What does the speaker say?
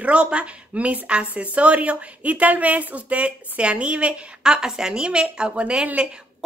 Ropa, mis accesorios y tal vez usted se anime a ponerle.